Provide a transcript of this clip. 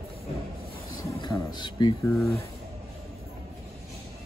Some kind of speaker.